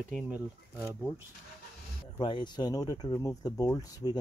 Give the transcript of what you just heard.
13 mil bolts. Right, so in order to remove the bolts, we're